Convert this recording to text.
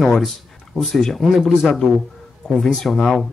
Menores. Ou seja, um nebulizador convencional,